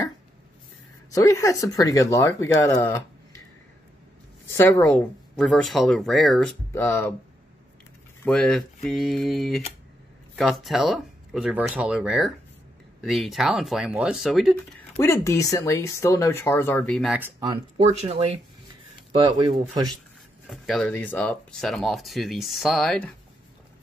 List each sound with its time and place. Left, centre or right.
1.1 s speech: centre
4.6 s speech: centre
8.3 s speech: centre
15.0 s speech: centre
17.4 s speech: right
20.4 s speech: centre